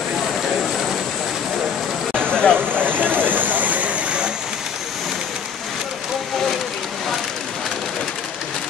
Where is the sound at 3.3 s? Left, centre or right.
Right.